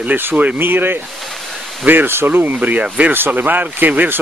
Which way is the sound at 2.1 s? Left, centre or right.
Right.